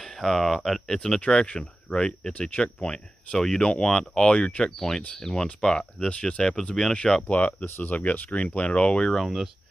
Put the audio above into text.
It's an attraction, right? It's a checkpoint. So you don't want all your checkpoints in one spot. This just happens to be on a shop plot. This is, I've got screen planted all the way around this.